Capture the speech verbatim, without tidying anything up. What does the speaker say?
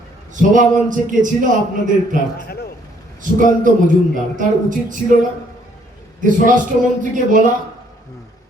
সভা মঞ্চে কে ছিল? আপনাদের প্রার্থী সুকান্ত মজুমদার। তার উচিত ছিল না যে স্বরাষ্ট্রমন্ত্রীকে বলা।